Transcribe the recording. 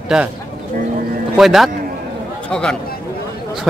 এটা কয় দাঁত? ছখান।